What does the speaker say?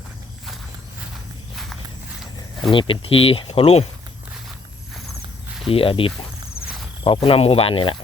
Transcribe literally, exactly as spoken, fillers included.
อันนี้เป็นที่พ่อลุง ที่อดีต พอผู้นำหมู่บ้านนี่แหละ